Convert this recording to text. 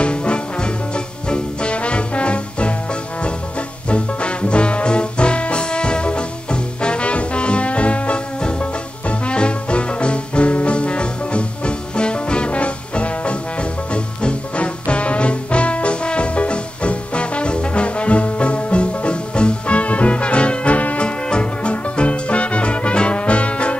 (no speech)